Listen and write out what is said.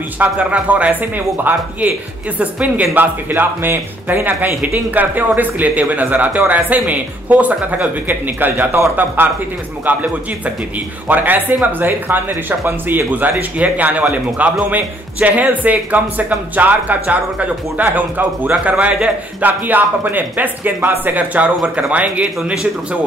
पीछा करना था और ऐसे में वो भारतीय इस स्पिन गेंदबाज के खिलाफ में कहीं ना कहीं हिटिंग करते और रिस्क लेते हुए नजर आते और ऐसे में हो सकता था कि विकेट निकल जाता और तब भारतीय टीम इस मुकाबले को जीत सकती थी। और ऐसे में अब जहीर खान ने ऋषभ पंत से यह गुजारिश की है कि आने वाले मुकाबलों में चहल से कम से कम 4 का 4 ओवर का जो कोटा है उनका वो पूरा करवाया जाए, ताकि आप अपने बेस्ट गेंदबाज से अगर 4 ओवर करवाएंगे तो निश्चित रूप से वो